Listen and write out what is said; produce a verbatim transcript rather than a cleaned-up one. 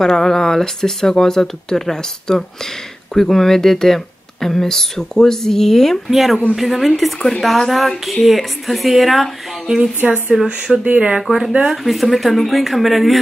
Farà la, la stessa cosa tutto il resto. Qui, come vedete, è messo così. Mi ero completamente scordata che stasera iniziasse lo show dei record. Mi sto mettendo qui in camera di mia.